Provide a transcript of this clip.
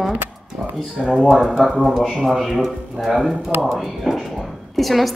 Pa iskreno volim, kako je on došao u naš život, ne radim to i znači volim. Ti si ono.